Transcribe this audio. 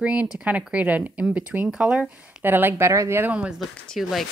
green to kind of create an in-between color that I like better. The other one was looked too like